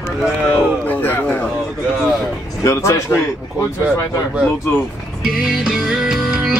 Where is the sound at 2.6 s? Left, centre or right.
Left.